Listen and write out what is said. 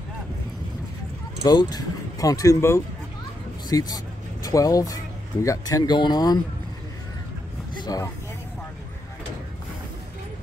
Boat, pontoon boat, seats 12. We got 10 going on. So.